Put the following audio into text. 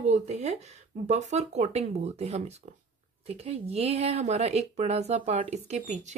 बोलते हैं, buffer coating बोलते हैं हम इसको, ठीक है। ये है हमारा एक बड़ा सा पार्ट इसके पीछे।